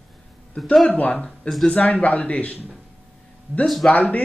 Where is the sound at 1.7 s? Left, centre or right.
Centre.